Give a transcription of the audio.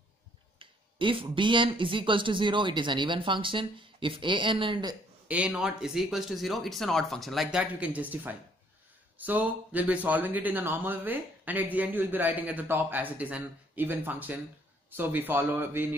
If bn is equals to 0, it is an even function. If an and a naught is equals to 0, it's an odd function. Like that you can justify. So you'll be solving it in the normal way, and at the end you will be writing at the top as it is an even function. So we